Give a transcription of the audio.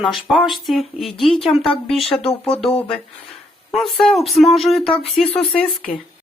На шпажці і дітям так більше до вподоби. Ну все, обсмажую так всі сосиски.